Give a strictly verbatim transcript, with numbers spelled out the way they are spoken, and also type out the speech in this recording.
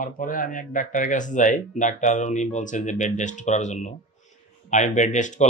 তারপরে আমি এক ডাক্তারের কাছে যাই, ডাক্তার উনি বলছে যে বেড রেস্ট করার জন্য। আমি বেড রেস্ট।